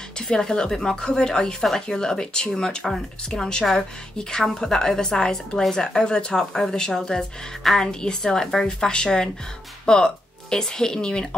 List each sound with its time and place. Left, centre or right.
0.3 s speech: centre